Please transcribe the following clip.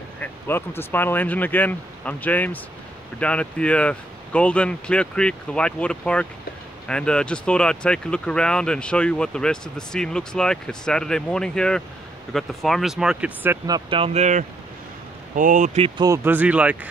Welcome to Spinal Engine again. I'm James. We're down at the Golden Clear Creek, the Whitewater Park, and just thought I'd take a look around and show you what the rest of the scene looks like. It's Saturday morning here. We've got the farmers market setting up down there. All the people busy like